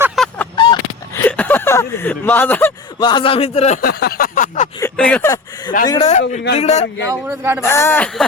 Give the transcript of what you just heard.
माझा माझा मित्र तिकडं तिकडं तिकडं.